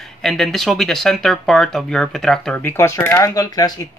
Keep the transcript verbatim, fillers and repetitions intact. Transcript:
And then this will be the center part of your protractor because your angle, class, it